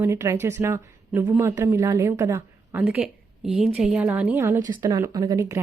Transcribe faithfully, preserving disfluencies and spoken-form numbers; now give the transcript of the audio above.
Try చేసినా నువ్వు మాత్రం ఇలా లేవు కదా, అందుకే ఏం చెయ్యాలా అని ఆలోచిస్తున్నాను అనగానే.